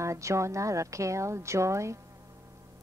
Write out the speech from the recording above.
Jonah, Raquel, Joy.